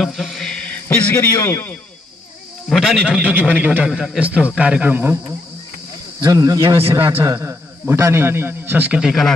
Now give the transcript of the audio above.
विशेष गरी यो भुटानी ढुकढुकी भनेको एउटा यस्तो कार्यक्रम हो जुन युएसएबाट भुटानी संस्कृति कला।